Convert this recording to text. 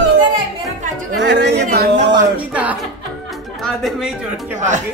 किधर है मेरा काजू कतली? ये बांधना बाकी था, आधे में ही छोड़ के बाकी।